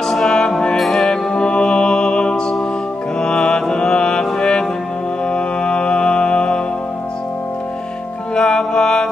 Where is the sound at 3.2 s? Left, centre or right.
Centre.